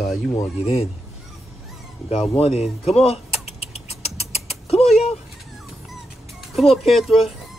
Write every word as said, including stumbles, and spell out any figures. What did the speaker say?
Uh, you wanna get in. We got one in. Come on. Come on, y'all. Come on, Panthera.